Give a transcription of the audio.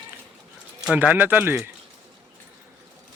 पण झाडणं चालू आहे.